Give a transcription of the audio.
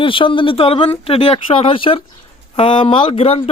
নিঃসন্দেহে নিতে পারবেন। টেডি 128-এর মাল গ্যারান্টি।